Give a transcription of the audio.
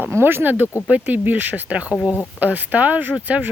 Можна докупити й більше страхового стажу, це вже